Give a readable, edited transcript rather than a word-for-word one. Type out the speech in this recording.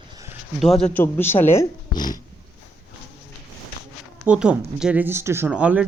2024 সালে প্রথম যে রেজিস্ট্রেশন অলরেডি।